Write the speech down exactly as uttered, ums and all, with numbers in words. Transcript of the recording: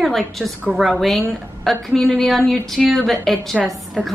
You're like just growing a community on YouTube, it just, the